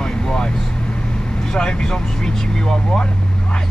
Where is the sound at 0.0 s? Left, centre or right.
Centre.